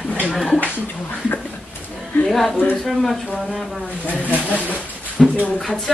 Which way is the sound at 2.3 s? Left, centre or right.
Centre.